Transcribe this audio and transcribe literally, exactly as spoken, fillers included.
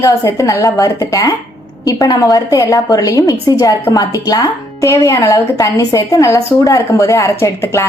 தேங்காவை சேர்த்து நல்லா வறுத்துட்டேன். இப்போ நம்ம வறுத்த எல்லா பொருளையும் மிக்சி ஜாருக்கு மாத்திக்கலாம். தேவையான அளவுக்கு தண்ணி சேர்த்து நல்லா சூடா இருக்கும் போதே அரைச்சி எடுத்துக்கலாம்.